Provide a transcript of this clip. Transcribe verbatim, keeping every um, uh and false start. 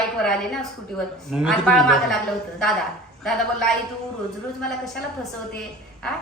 बाईकवर आले ना, स्कूटीवर. आणि मग मी किती बाळ मागं लागलं होतं. दादा दादा बोलला, आई तू रोज रोज मला कशाला फसवते? आ?